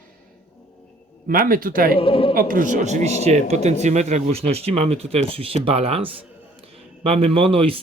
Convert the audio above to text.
Mamy tutaj, oprócz oczywiście potencjometra głośności, mamy tutaj oczywiście balans. Mamy mono i